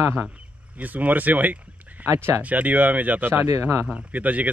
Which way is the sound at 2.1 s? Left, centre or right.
Right.